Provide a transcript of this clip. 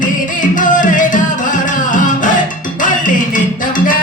நீதி முறை தவறாமல் பள்ளி நித்தம்.